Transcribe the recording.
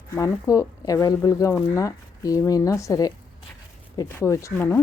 మనకు అవైలబుల్గా ఉన్న ఏమైనా సరే పెట్టుకోవచ్చు మనం.